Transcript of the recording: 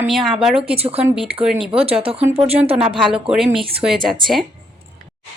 আমি আবারও কিছুক্ষণ বিট করে নিব, যতক্ষণ পর্যন্ত না ভালো করে মিক্স হয়ে যাচ্ছে।